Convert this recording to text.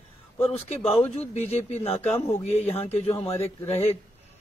पर उसके बावजूद बीजेपी नाकाम हो गई है। यहाँ के जो हमारे रहे।